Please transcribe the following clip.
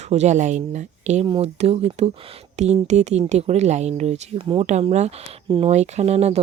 সোজা লাইন না, এর মধ্যেও কিন্তু তিনটে তিনটে করে লাইন রয়েছে। মোট আমরা 9খানা না।